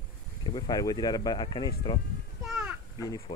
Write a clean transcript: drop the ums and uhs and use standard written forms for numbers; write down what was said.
Che vuoi fare? Vuoi tirare a canestro? Sì. Vieni fuori.